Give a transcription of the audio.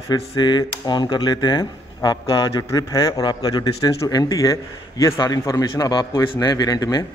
फिर से ऑन कर लेते हैं। आपका जो ट्रिप है और आपका जो distance to empty है, ये सारी इन्फॉर्मेशन अब आपको इस नए वेरिएंट में।